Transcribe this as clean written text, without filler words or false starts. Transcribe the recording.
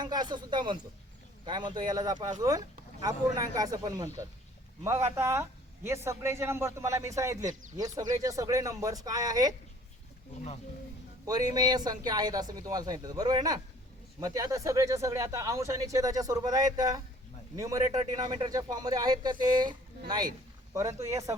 असं सुद्धा म्हणतो. काय म्हणतो याला आपण अजून? अपूर्णांक असं पण म्हणतात. मग आता हे सगळे जे नंबर तुम्हाला मी सांगितलेत, हे सगळेचे सगळे नंबर्स काय आहेत? परिमेय संख्या आहेत असं मी तुम्हाला सांगितलं, बरोबर आहे ना? मग ते आता सगळेच्या सगळे आता अंश आणि छेदाच्या स्वरूपात आहेत का? न्यूमरेटर डिनॉमिनेटरच्या फॉर्म मध्ये आहेत का ते? नाहीत. परंतु हे सगळे.